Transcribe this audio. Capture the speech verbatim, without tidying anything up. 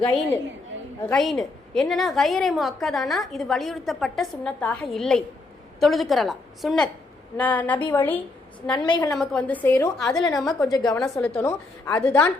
கைனு கைனு என்னன்னா கைரே முஅக்கதானா இது வலியுறுத்தப்பட்ட சுன்னத்தாக இல்லை, தொழுதுக்கிறலாம் சுன்னத். ந நபி வழி நன்மைகள் நமக்கு வந்து சேரும். அதில் நம்ம கொஞ்சம் கவனம் செலுத்தணும். அதுதான்.